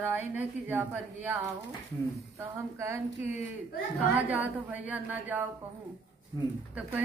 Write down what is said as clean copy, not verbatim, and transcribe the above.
आई नहीं कि जा पर हिया आओ। तो हम कहन कि कहाँ जाओ तो भैया ना जाओ कहूँ। तो कहें।